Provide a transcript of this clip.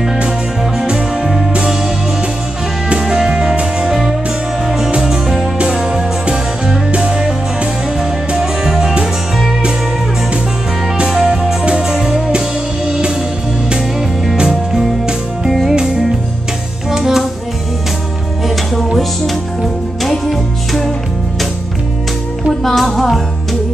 Well, now, babe, if the wishing could make it true, would my heart be?